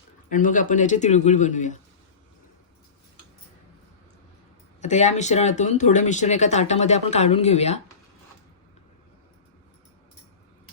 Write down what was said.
आणि मग आपण याचे तिळगुळ बनवूया. आता या मिश्रणातून थोडं मिश्रण एका ताटामध्ये आपण काढून घेऊया.